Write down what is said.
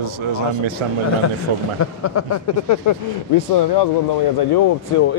Ez nem hiszem, hogy menni fog meg. Viszont én azt gondolom, hogy ez egy jó opció.